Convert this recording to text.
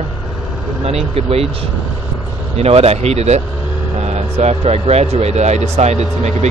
Good money, good wage. You know what? I hated it. So after I graduated, I decided to make a big